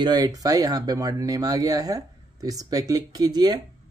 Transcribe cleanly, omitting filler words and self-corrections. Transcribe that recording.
085 यहाँ पे model name आ गया है, तो इस पर क्लिक कीजिए।